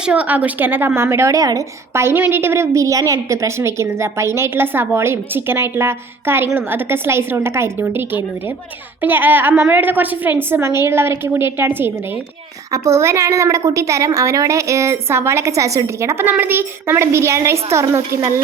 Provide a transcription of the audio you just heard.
Show ആഘോഷിക്കാൻ അത് അമ്മാമ്മയുടെ. അപ്പം അതിന് വേണ്ടിയിട്ട് ഇവർ ബിരിയാണിയാണ് പ്രിപ്പറേഷൻ വെക്കുന്നത്. അപ്പം അതിനായിട്ടുള്ള സവോളയും ചിക്കനായിട്ടുള്ള കാര്യങ്ങളും അതൊക്കെ സ്ലൈസ് റൗണ്ടൊക്കെ അരിഞ്ഞുകൊണ്ടിരിക്കുകയായിരുന്നു ഇവർ. അപ്പം ഞാൻ അമ്മാമ്മയുടെ അടുത്ത് കുറച്ച് ഫ്രണ്ട്സും അങ്ങനെയുള്ളവരൊക്കെ കൂടിയിട്ടാണ് ചെയ്യുന്നത്. അപ്പോൾ ഇവനാണ് നമ്മുടെ കുട്ടിത്തരം. അവനോട് സവാളയൊക്കെ ചതച്ചുകൊണ്ടിരിക്കുകയാണ്. അപ്പോൾ നമ്മളിത് നമ്മുടെ ബിരിയാണി റൈസ് തുറന്ന് നോക്കി നല്ല.